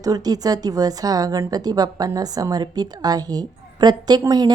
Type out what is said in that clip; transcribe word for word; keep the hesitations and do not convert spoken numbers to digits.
चतुर्थीचा दिवस हा गणपती बाप्पांना समर्पित आहे. प्रत्येक महिन्या.